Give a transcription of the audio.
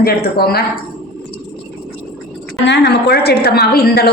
எடுத்துக்கோங்க. நம்ம குழச்சி எடுத்த மாவு இந்த அளவுக்கு.